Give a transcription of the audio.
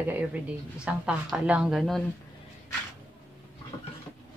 Everyday. Isang taka lang, ganun.